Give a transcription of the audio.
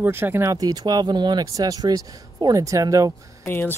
We're checking out the 12-in-1 accessories for Nintendo. And